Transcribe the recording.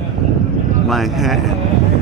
Manhattan.